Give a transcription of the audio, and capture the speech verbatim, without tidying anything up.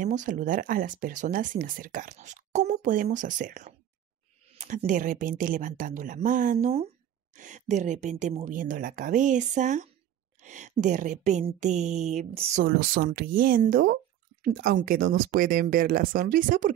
Podemos saludar a las personas sin acercarnos. ¿Cómo podemos hacerlo? De repente levantando la mano, de repente moviendo la cabeza, de repente solo sonriendo, aunque no nos pueden ver la sonrisa porque